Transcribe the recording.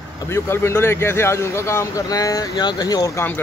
अभी जो कल विंडो लेके आए थे, आज उनका काम करना है या कहीं और काम करना।